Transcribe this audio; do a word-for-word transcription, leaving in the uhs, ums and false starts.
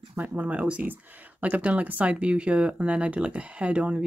My, one of my O Cs. Like I've done like a side view here, and then I did like a head-on view.